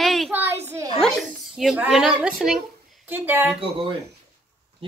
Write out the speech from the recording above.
Hey, look, you're not listening. Kinder. Nico, go in.